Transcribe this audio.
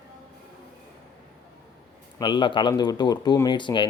நல்லா கலந்து விட்டு ஒரு 2 மினிட்ஸுங்க.